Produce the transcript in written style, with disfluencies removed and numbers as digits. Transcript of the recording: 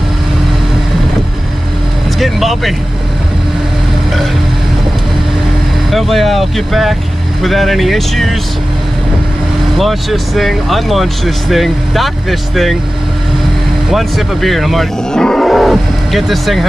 It's getting bumpy. Hopefully I'll get back without any issues. Launch this thing, unlaunch this thing, dock this thing. One sip of beer and I'm already get this thing home.